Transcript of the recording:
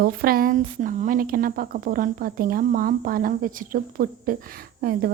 Hello friends, நம்ம இன்றைக்கி என்ன பார்க்க போகிறோன்னு பார்த்தீங்கன்னா, மாம்பழம் வச்சுட்டு புட்டு. இது.